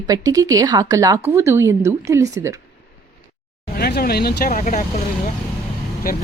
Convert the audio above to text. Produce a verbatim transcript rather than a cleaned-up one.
ಪೆಟ್ಟಿಗೆಗೆ ಹಾಕಲಾಗುವುದು ಎಂದು ತಿಳಿಸಿದರು. ಇನ್ನೊಂದು ಚೇರ್ ಆ ಕಡೆ ಹಾಕೊಳ್ರಿ ನೀವು.